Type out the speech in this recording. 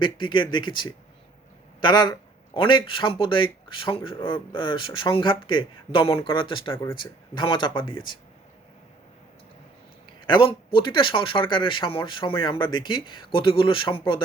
ব্যক্তিকে দেখেছি, তারা অনেক সাম্প্রদায়িক সংঘাতকে দমন করার চেষ্টা করেছে, ধামাচাপা দিয়েছে। এবং প্রতিটা সরকারের সময় আমরা দেখি কতগুলো সম্প্রদায়।